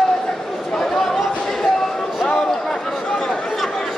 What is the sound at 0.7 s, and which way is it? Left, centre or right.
Chatter, centre.